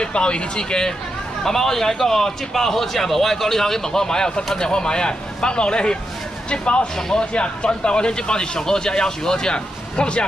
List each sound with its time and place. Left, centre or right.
0.0 s speech: left
1.4 s a man's voice: centre
9.9 s speech: left